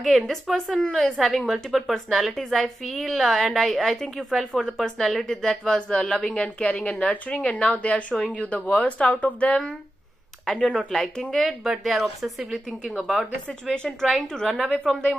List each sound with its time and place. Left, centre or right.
0.0 s a woman's voice: centre
4.8 s speech: centre
5.8 s a woman's voice: left
7.1 s speech: left
10.4 s speech: centre
11.6 s a woman's voice: centre